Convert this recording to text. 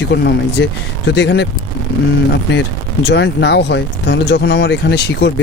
শিকড় নামাই, যে যদি এখানে আপনার জয়েন্ট নাও হয়, তাহলে যখন আমার এখানে শিকড়।